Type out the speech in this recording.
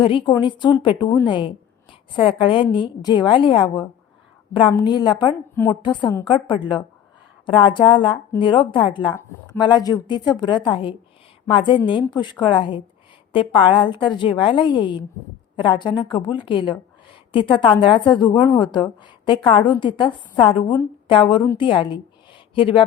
घरी कोणी चूल पेटवू नये, सगळ्यांनी जेवायला यावं. ब्राह्मणीला पण मोठं संकट पडलं. राजाला निरोप धाडला, मला जिवतीचं व्रत आहे, माझे नेम पुष्कळ आहेत, ते पाळाल तर जेवायला येईन. राजानं कबूल केलं. तिथं तांदळाचं धुवण होतं, ते काढून तिथं सारवून त्यावरून ती आली. हिरव्या.